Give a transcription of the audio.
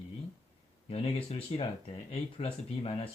연의 개수를 C라 할 때 A 플러스 B 마이너스.